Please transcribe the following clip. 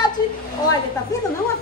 Olha, tá vendo? Não.